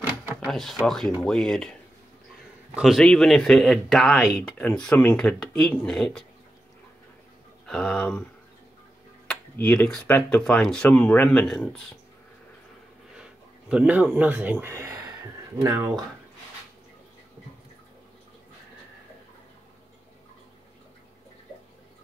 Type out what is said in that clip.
That's fucking weird. Because even if it had died and something had eaten it, you'd expect to find some remnants. But no, nothing. Now,